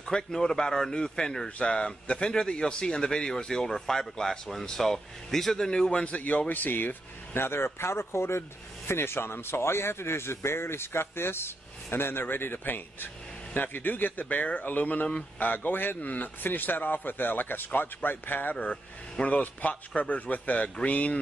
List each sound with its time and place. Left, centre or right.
0.0 s a man's voice: centre; by 18.6 s left
18.6 s a man's voice: left